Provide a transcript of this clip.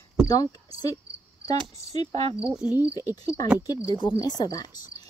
Donc, c'est un super beau livre écrit par l'équipe de Gourmet Sauvage.